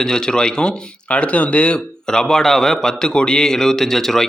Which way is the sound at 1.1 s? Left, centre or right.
Left.